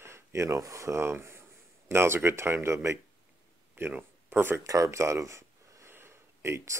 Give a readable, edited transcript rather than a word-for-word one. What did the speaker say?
You know, now's a good time to make, you know, perfect carbs out of 8.